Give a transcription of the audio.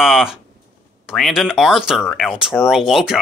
Brandon Arthur, El Toro Loco.